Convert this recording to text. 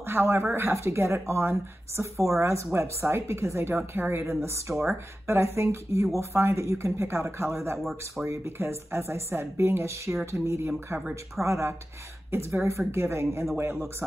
However, have to get it on Sephora's website because they don't carry it in the store. But I think you will find that you can pick out a color that works for you because, as I said, being a sheer to medium coverage product, it's very forgiving in the way it looks.